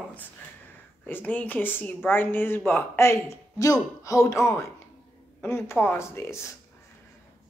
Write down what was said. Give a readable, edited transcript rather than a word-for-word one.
Cause then you can see brightness, but hey, you, hold on. Let me pause this.